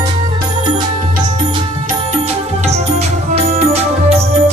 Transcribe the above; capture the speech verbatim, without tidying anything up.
(no speech)